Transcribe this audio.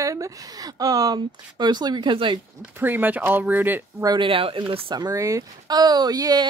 Mostly because I pretty much all wrote it out in the summary. Oh yeah!